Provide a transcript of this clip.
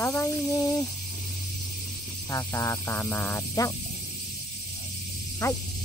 かわいいね。笹かまちゃん。はい。